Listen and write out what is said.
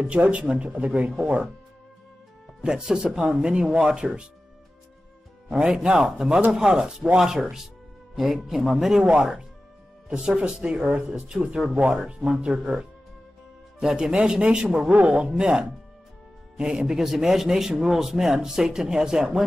Judgment of the great whore that sits upon many waters. All right, now, the mother of harlots, waters, okay, came on many waters. The surface of the earth is 2/3 waters, 1/3 earth. That the imagination will rule men. Okay, and because the imagination rules men, Satan has that window.